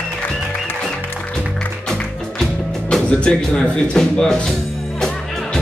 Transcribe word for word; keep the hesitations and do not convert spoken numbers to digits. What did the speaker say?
What's the ticket tonight? fifteen bucks.